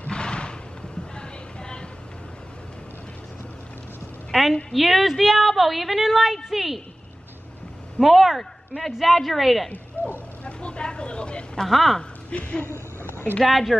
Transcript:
And use the elbow, even in light seat. More, exaggerate it. Ooh, I pulled back a little bit. Uh-huh. Exaggerate.